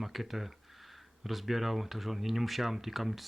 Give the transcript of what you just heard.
Makietę rozbierał, to że nie musiałem tej kamicy.